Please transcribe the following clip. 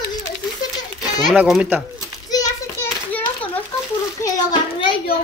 Como una gomita. Sí, ya sé que yo lo conozco porque lo agarré yo.